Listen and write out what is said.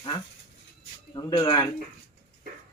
ฮะ น้องเดือน